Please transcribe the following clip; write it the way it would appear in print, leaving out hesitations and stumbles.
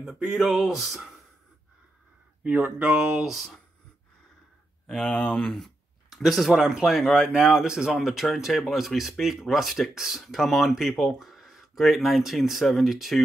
The Beatles, New York Dolls. This is what I'm playing right now. This is on the turntable as we speak. Rustics, Come On People. Great 1972